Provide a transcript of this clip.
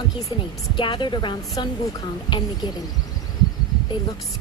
Monkeys and apes gathered around Sun Wukong and the gibbon. They looked.